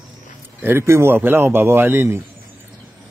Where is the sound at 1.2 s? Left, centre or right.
Right.